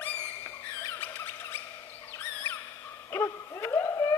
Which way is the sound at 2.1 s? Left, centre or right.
Left.